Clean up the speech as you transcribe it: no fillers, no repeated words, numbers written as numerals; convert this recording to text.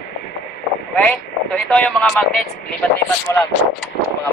Okay? So ito yung mga magnets. Lipat-lipat mo lang. Mga